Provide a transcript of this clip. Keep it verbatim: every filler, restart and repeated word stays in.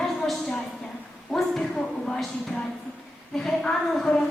Щастя, успіху у вашій праці. Нехай ангел.